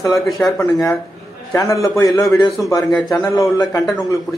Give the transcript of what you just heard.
எல்லாருக்கும் ஷேர் பண்ணுங்க. சேனலில் போய் எல்லா வீடியோஸும் பாருங்க. சேனலில் உள்ள கண்டென்ட் உங்களுக்கு.